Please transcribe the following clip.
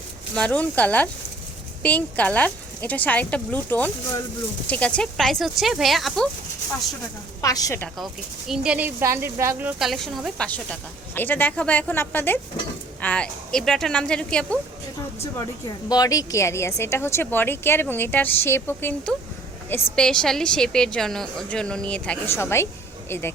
Maroon colour, pink colour, এটা হচ্ছে আরেকটা blue tone. Royal blue. ঠিক আছে, প্রাইস হচ্ছে ভাইয়া আপু? 500 টাকা। 500 টাকা, ওকে। ইন্ডিয়ান এই ব্র্যান্ডেড ব্রাগুলোর কালেকশন হবে 500 টাকা। এটা দেখাবো এখন আপনাদের। আর এই ব্রাটার নাম জানো কি আপু? এটা হচ্ছে body care. Body care, ইয়াস, এটা হচ্ছে বডি কেয়ার এবং এটার শেপও কিন্তু স্পেশালি শেপের জন্য নিয়ে থাকে সবাই। এই দেখ।